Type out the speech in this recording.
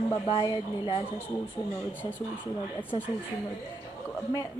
Babayad nila sa susunod, sa susunod, at sa susunod.